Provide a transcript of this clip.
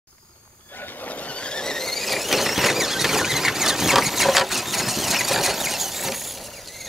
(no speech)